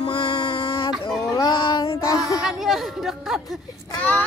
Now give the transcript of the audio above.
Selamat ulang tahun. Kan dia dekat.